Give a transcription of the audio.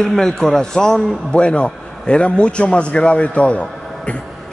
El corazón, bueno, era mucho más grave todo.